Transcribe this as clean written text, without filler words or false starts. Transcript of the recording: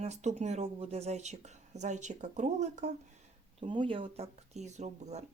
Наступний рок буде зайчика-кролика, тому я отак її зробила.